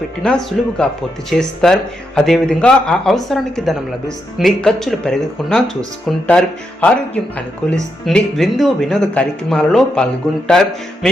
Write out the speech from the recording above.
పెట్టినా సులువుగా పూర్తి చేస్తారు. అదేవిధంగా ఆ అవసరానికి ధనం లభిస్తుంది. ఖర్చులు పెరగకుండా చూసుకుంటారు. ఆరోగ్యం అనుకూలిస్తుంది. విందు వినోద కార్యక్రమాలలో పాల్గొంటారు. మీ